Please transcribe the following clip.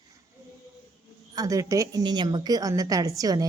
അതിട്ട് ഇനി നമുക്ക് ഒന്ന് തളിച്ച് വന്നതിന്.